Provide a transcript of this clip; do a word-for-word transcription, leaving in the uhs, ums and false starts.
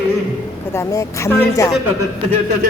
그 다음에 감자.